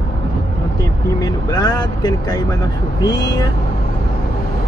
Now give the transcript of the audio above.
Um tempinho meio nublado, querendo cair mais uma chuvinha.